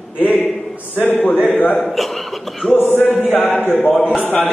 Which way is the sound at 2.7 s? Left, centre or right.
Left.